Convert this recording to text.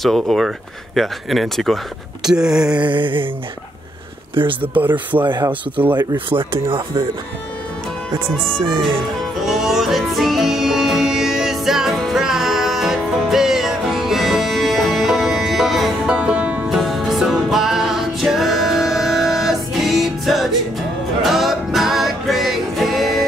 Or, yeah, in Antigua. Dang! There's the butterfly house with the light reflecting off of it. That's insane. For the tears I've cried from every end. So I'll just keep touching up my gray hair.